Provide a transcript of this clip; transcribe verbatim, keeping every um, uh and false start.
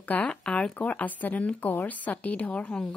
আৰ্কৰ আচ্ছাদন কৰ ছাতিধৰ সংগ।